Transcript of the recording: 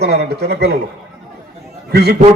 చిన్నపిల్లలు క్విజ్ పోటీ.